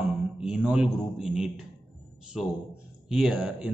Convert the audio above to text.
Enol group in it. So here in